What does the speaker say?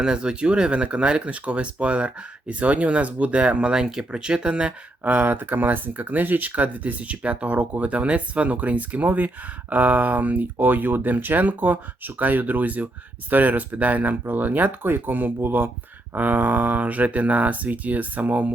Мене звуть Юрій, ви на каналі Книжковий Спойлер. І сьогодні у нас буде маленьке прочитане, така малесенька книжечка 2005 року видавництва на українській мові О.Ю. Демченко «Шукаю друзів». Історія розповідає нам про левенятко, якому було жити на світі самому.